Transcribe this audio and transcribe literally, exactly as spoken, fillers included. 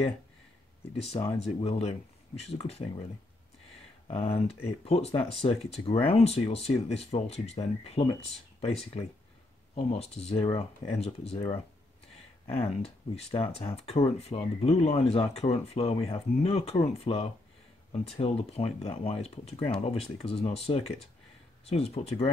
It decides it will do, which is a good thing really. And it puts that circuit to ground, so you'll see that this voltage then plummets basically almost to zero. It ends up at zero. And we start to have current flow, and the blue line is our current flow, and we have no current flow until the point that that wire is put to ground, obviously, because there's no circuit. As soon as it's put to ground,